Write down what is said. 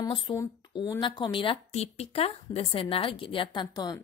Tenemos una comida típica de cenar, ya tanto.